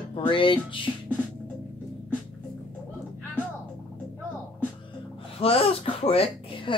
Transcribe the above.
Bridge. Well, that was quick.